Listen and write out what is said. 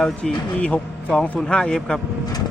LG E6205F ครับ